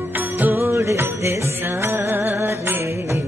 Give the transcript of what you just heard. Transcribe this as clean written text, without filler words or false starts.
तोड़ दे सारे।